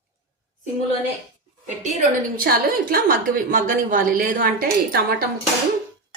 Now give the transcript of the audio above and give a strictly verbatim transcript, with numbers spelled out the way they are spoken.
సిమ్ములోనే పెట్టి రెండు నిమిషాలు ఇట్లా మగ్గ మగ్గనివ్వాలి. లేదు అంటే ఈ టమాటా ముక్కలు.